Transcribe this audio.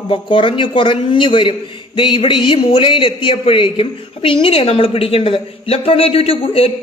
കുറഞ്ഞു കുറഞ്ഞു വരും. ഇത് ഇവിടെ ഈ മൂലയിൽ എത്തിയപ്പോഴേക്കും, അപ്പൊ ഇങ്ങനെയാണ് നമ്മൾ പിടിക്കേണ്ടത്. ഇലക്ട്രോനെഗറ്റിവിറ്റി.